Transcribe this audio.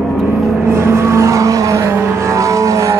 (no speech)